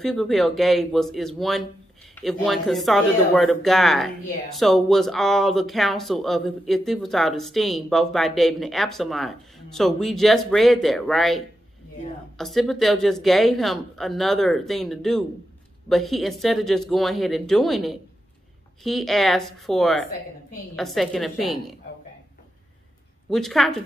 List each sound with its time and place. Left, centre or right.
0.0 s speech: centre
23.3 s speech: centre